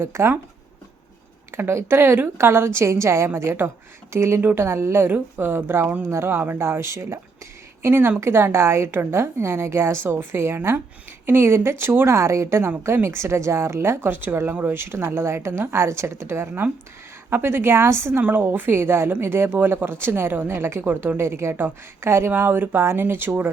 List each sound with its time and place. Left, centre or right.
0.0 s a woman's voice: right
1.5 s speech: right
2.5 s a woman's voice: right
4.4 s speech: right
4.6 s a woman's voice: right
5.0 s a woman's voice: right
7.8 s a woman's voice: right
12.0 s a woman's voice: right
14.1 s a woman's voice: right
18.2 s a woman's voice: right
20.6 s a woman's voice: right
22.3 s speech: right